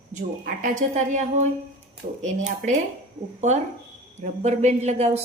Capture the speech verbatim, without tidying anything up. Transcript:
જો આટા જતા રહ્યા હોય તો એને આપણે ઉપર રબર બેન્ડ લગાવશું.